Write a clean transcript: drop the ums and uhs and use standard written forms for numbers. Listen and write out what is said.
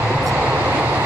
(no speech)